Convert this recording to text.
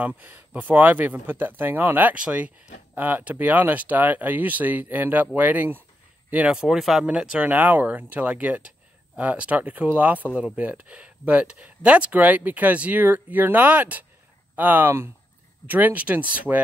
Before I've even put that thing on. Actually, to be honest, I usually end up waiting, you know, 45 minutes or an hour until I get start to cool off a little bit. But that's great because you're not drenched in sweat.